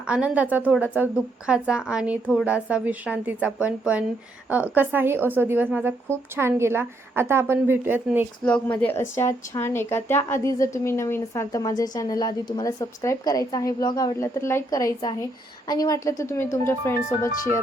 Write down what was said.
आनंदाचा, थोडासा दुःखाचा आणि थोडासा विश्रांतीचा पण. पण कसाही असो, दिवस माझा खूप छान गेला. आता आपण भेटूयात नेक्स्ट ब्लॉगमध्ये अशा छान एका. त्याआधी जर तुम्ही नवीन असाल तर माझ्या चॅनलला आधी तुम्हाला सबस्क्राईब करायचं आहे. ब्लॉग आवडला तर लाईक करायचं आहे आणि वाटलं तर तुम्ही तुमच्या फ्रेंडसोबत शेअर.